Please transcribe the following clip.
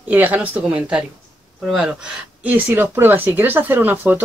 Y déjanos tu comentario. Pruébalo. Y si los pruebas, si quieres hacer una foto,